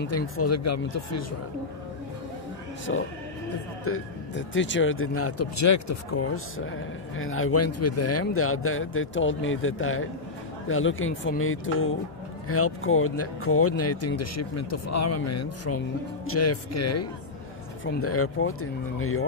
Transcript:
For the government of Israel. So the teacher did not object, of course, and I went with them. They told me that they are looking for me to help coordinating the shipment of armament from JFK, from the airport in New York.